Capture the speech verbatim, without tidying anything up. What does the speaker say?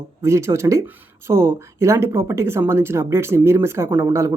Visit చేయవచ్చండి. So ఇలాంటి ప్రాపర్టీకి సంబంధించిన అప్డేట్స్ని మీరు మిస్ కాకుండా ఉండాలనుకుంటే.